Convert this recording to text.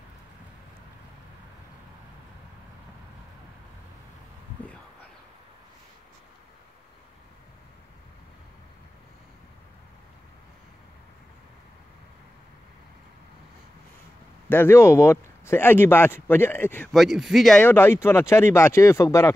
De ez jó volt. Szóval Egi bácsi, vagy figyelj oda, itt van a Cseri bácsi, ő fog berakni.